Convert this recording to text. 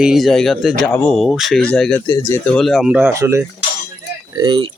এই জায়গাতে যাব, সেই জায়গাতে যেতে হলে আমরা আসলে এই।